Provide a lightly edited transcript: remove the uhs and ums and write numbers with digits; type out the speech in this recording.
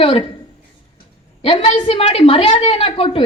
ಅವ್ರಿಗೆ MLC ಮಾಡಿ ಮರ್ಯಾದೆಯನ್ನ ಕೊಟ್ಟು.